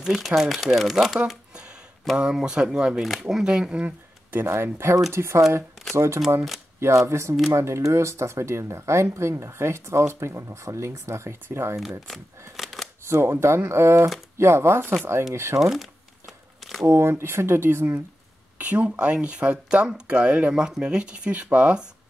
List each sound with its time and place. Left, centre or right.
0.0 s speech: centre
1.5 s a sound: centre
2.1 s speech: centre
3.8 s a sound: right
4.5 s speech: right
12.5 s shuffling cards: centre
13.1 s speech: right
15.3 s speech: right
15.7 s crumpling: centre
16.8 s speech: right
18.6 s speech: right